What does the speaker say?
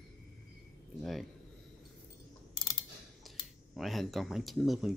Đây. Ngoại hình còn khoảng 90%.